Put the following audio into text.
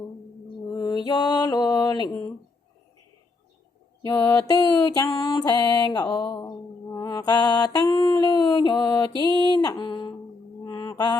Yuav luag leej nyuag twb ceeb ntxhais nkaus, qas teeb lub nyuag cib nteem, qas.